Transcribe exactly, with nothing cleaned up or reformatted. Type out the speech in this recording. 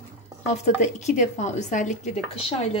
Haftada iki defa, özellikle de kış ayları.